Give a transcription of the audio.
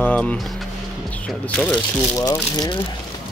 Let's try this other tool out here.